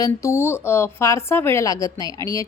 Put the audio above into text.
परंतु फारसा वेळ लागत नाही आणि.